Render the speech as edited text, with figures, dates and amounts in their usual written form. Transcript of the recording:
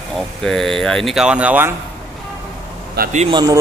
Oke, ya ini kawan-kawan. Tadi menurut